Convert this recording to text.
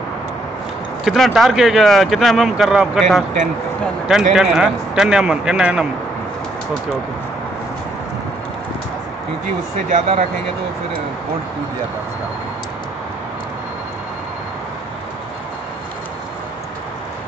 कितना टार्क है, कितना mm कर रहा है आपका? 10 10 10 10 mm, N mm। Okay okay. क्योंकि उससे ज़्यादा रखेंगे तो फिर बोल्ट टूट जाता है उसका।